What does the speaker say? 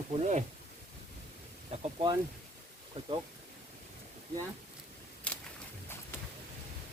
คุณเลย แต่กบก่อน ค่อยตก เนี่ย